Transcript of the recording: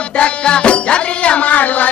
ಗುಡ್ಡಕ್ಕ ಜಾತ್ರೆಯ ಮಾಡುವ.